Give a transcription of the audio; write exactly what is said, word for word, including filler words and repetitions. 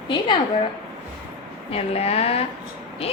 એ કામ કરો એટલે.